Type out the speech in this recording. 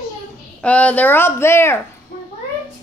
They're up there. What?